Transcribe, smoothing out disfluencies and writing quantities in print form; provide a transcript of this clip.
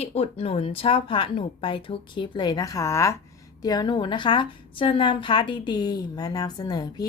อุดหนุนเช่าพระหนูไปทุกคลิปเลยนะคะ เดี๋ยวหนูนะคะ จะนำพระดีๆ มานำเสนอพี่